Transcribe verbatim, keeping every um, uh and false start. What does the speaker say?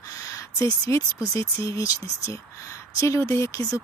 цей світ з позиції вічності. Ті люди, які